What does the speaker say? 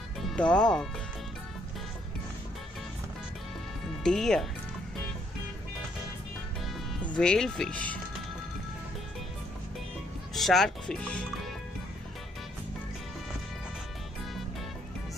Dog, deer, whalefish, sharkfish.